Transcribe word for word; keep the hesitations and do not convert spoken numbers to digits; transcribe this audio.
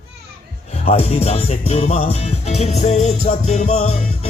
Haydi dans et durma, kimseye çaktırma.